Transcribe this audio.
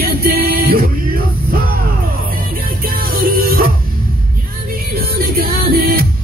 よいよさ。闇の中で。